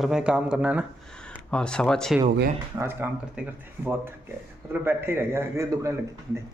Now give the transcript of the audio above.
घर में काम करना है ना, और 6:15 हो गए आज काम करते करते बहुत थक गया, मतलब बैठे ही रह गया, ये दुखने लगे कंधे।